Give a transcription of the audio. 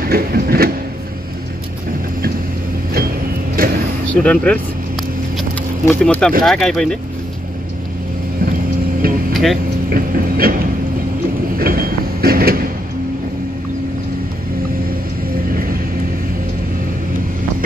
చూడండి ఫ్రెండ్స్, మూతి మొత్తం ప్యాక్ అయిపోయింది. ఓకే.